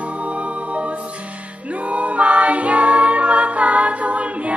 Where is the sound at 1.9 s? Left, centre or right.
Right.